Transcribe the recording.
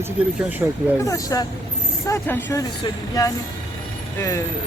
Gereken şarkılar mı? Arkadaşlar zaten şöyle söyleyeyim yani.